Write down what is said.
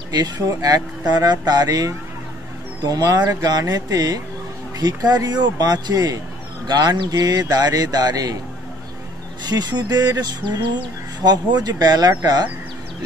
এসো একতারা তারে, তোমার গানেতে ভিখারিও বাঁচে গান গেয়ে দাঁড়ে দাঁড়ে। শিশুদের শুরু সহজ বেলাটা।